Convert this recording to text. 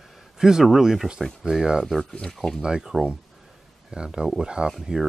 Fuses are really interesting. They're called nichrome, and what happened here